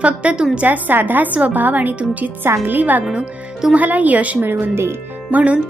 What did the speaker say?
फक्त तुमचा साधा स्वभाव आणि तुमची चांगली वागणूक तुम्हाला यश मिळवून देईल. म्हणून.